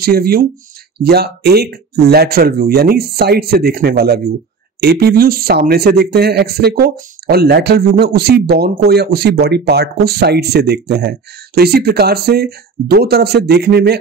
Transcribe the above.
View या एक lateral view यानी साइड से देखने वाला view. AP view सामने से देखते हैं एक्सरे को और लैटरल व्यू में उसी बोन को या उसी बॉडी पार्ट को साइड से देखते हैं। तो इसी प्रकार से दो तरफ से देखने में।